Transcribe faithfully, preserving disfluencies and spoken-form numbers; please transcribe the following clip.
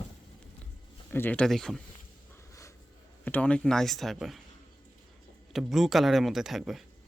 এই যে এটা দেখুন, এটা অনেক নাইস থাকবে, এটা ব্লু কালারের মধ্যে থাকবে।